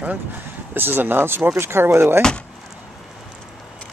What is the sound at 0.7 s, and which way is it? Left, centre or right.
Speech, right.